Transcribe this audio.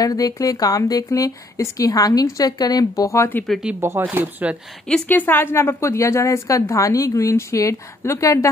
देख लें, काम देख लें, इसकी हैंगिंग चेक करें, बहुत ही प्रिटी, बहुत ही खूबसूरत। इसके साथ जनाब आपको दिया जा रहा है इसका धानी green shade. Look at the